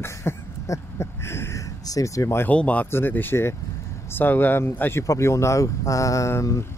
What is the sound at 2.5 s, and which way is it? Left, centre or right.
Speech, centre.